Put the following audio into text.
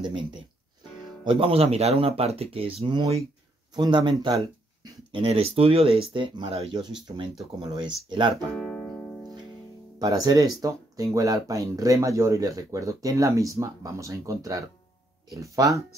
Grandemente. Hoy vamos a mirar una parte que es muy fundamental en el estudio de este maravilloso instrumento como lo es el arpa. Para hacer esto, tengo el arpa en re mayor y les recuerdo que en la misma vamos a encontrar el fa.